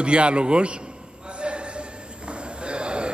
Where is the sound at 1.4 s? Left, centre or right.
Right.